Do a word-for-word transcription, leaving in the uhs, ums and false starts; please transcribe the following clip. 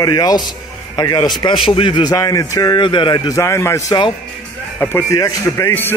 Else. I got a specialty design interior that I designed myself. I put the extra bass.